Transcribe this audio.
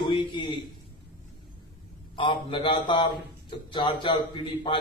हुई कि आप लगातार जब चार चार पीढ़ी, पांच।